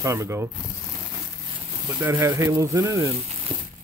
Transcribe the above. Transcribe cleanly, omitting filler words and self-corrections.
Time ago. But that had halos in it, and